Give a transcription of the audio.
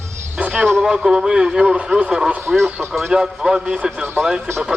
Міський голова Коломиї Ігор Слюсар розповів, що Калиняк 2 місяці з маленькими.